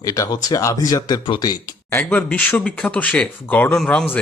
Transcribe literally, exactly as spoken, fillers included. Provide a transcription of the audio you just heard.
এটা হচ্ছে আভিজাত্যের প্রতীক। একবার বিশ্ববিখ্যাত শেফ গর্ডন রামজে।